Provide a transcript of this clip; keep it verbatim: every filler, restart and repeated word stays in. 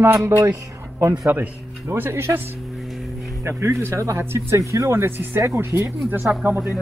Nadel durch und fertig. Lose ist es. Der Flügel selber hat siebzehn Kilo und lässt sich sehr gut heben, deshalb kann man den